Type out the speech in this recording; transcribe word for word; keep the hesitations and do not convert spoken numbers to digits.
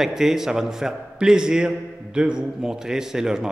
Ça va nous faire plaisir de vous montrer ces logements.